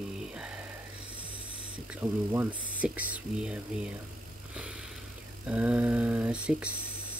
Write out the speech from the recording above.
6, only 1 6 we have here. 6.